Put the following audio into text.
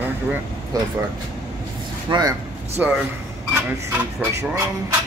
Back of it, perfect. Right, so nitrogen pressure on.